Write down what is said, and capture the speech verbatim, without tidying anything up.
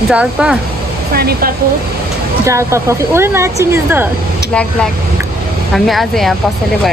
Jalpa. सानेपाको Jalpa coffee. ओए, matching is the Black black. हामी आज यहाँ पसले भएर।